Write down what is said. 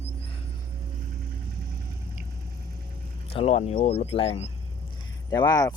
ถ้ารอดนี่โอ้รถแรง แต่ว่า